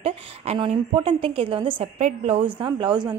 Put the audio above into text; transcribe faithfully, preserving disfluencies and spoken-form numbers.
And one important thing, இதில் வந்து separate blouse தான். ப்ளவுஸ் வந்து.